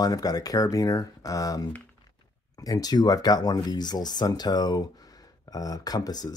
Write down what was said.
I've got a carabiner, and two, I've got one of these little Suunto compasses.